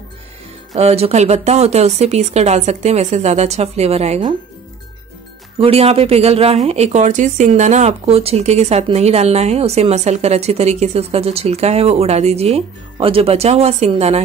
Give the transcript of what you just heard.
जो खलबत्ता होता है उससे पीस कर डाल सकते हैं, वैसे ज़्यादा अच्छा फ्लेवर आएगा। गुड़ यहाँ पे पिघल रहा है। एक और चीज़, सिंगदाना आपको छिलके के साथ नहीं डालना है, उसे मसल कर अच्छी तरीके से उसका जो छिलका है वो उड़ा दीजिए और जो बचा हुआ सिंगदाना